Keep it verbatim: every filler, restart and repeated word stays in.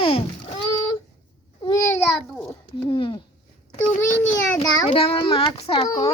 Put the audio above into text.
নিয়ে যাবো। হুম। তুমি নিয়ে দাও। এটা আমার মাস্ক।